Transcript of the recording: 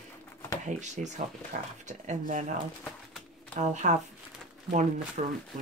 For HC's Hobbycraft, and then I'll have one in the front.